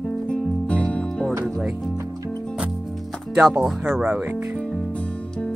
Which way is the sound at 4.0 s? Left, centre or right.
Right.